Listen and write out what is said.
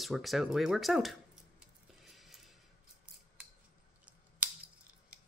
Works out the way it works out.